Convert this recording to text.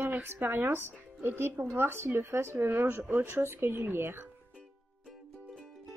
Expérience était pour voir si le phasme mange autre chose que du lierre.